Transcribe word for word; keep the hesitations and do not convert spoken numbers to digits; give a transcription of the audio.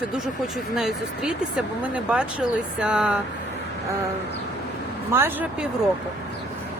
Дуже хочу з нею зустрітися, бо ми не бачилися е, майже півроку.